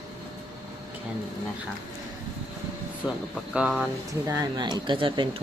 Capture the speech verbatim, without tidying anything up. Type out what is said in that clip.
แค่นี้นะคะ ส่วนอุปกรณ์ที่ได้มาอีกก็จะเป็น